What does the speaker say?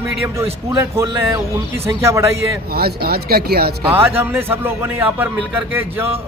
Medium जो स्कूलें खोल रहे हैं उनकी संख्या बढ़ाई है। आज क्या किया? आज हमने सब लोगों ने यहाँ पर मिलकर के जो